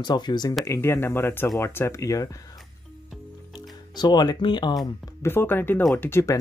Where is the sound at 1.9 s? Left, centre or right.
Left.